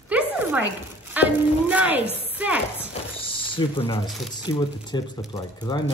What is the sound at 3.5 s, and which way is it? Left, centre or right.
Speech, centre.